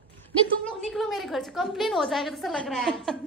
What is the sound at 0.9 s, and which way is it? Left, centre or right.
A woman's voice, centre.